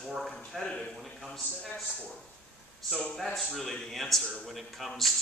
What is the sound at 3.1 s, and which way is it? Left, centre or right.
A man's voice, centre.